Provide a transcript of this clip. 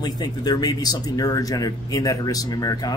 Think that there may be something neurodegenerative in that Hericium americanum.